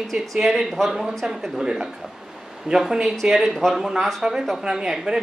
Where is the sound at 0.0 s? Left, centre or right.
Centre.